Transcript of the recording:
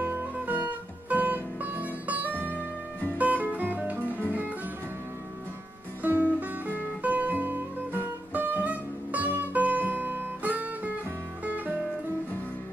(no speech)